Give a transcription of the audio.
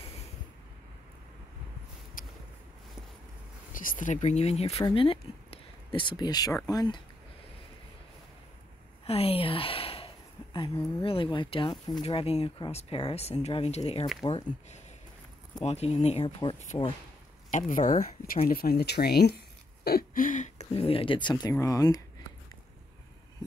Just thought I'd bring you in here for a minute. This will be a short one. I'm really wiped out from driving across Paris and driving to the airport and walking in the airport forever trying to find the train. Clearly I did something wrong.